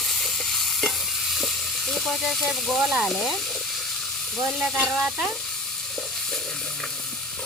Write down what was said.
ఇది కొంచెం సేపు గోలాలి. గోలిన తర్వాత.